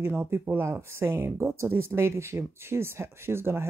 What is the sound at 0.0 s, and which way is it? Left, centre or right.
Speech, right.